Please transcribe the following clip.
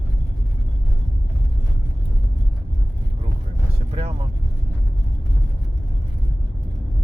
Рухаємося прямо.